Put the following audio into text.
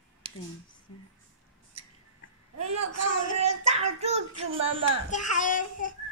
等一下。妈妈，看我是大肚子，妈妈。这还是。